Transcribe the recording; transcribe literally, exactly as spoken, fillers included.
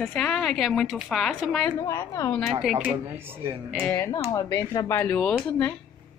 Assim, ah, que é muito fácil, mas não é não, né? Tem que Acaba não sendo, né? É, não, é bem trabalhoso, né?